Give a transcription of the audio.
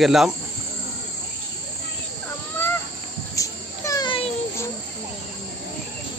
എല്ലാം.